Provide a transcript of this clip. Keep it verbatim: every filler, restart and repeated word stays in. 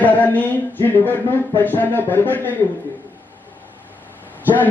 उमेदवारांनी जी निवडणूक पैशानं बरबडलेली होती, ज्या.